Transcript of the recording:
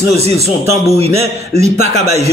Nozil son tanbourinè, li pa ka bay.